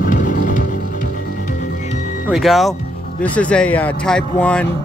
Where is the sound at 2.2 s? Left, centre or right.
Centre.